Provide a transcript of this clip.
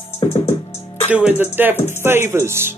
Doing the devil favours.